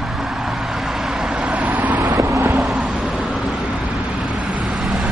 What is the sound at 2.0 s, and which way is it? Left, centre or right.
Vehicle, right.